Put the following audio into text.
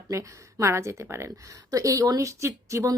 আপনি মারা যেতে পারেন। তো এই অনিশ্চিত জীবন।